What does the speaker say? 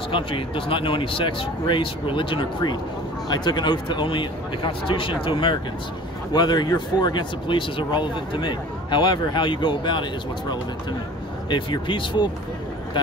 Country does not know any sex, race, religion, or creed. I took an oath to only the Constitution and to Americans. Whether you're for or against the police is irrelevant to me. However, how you go about it is what's relevant to me. If you're peaceful,